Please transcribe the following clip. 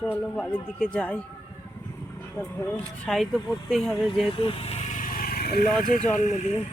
চলো বাড়ির দিকে যাই, তারপরে শাড়ি তো পরতেই হবে, যেহেতু লজে জন্মদিন।